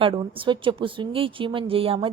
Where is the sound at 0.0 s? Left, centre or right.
Centre.